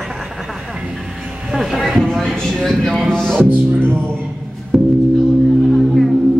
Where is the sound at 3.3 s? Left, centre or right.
Right.